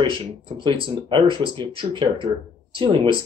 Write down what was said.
Completes an Irish whiskey of true character. Teeling Whiskey.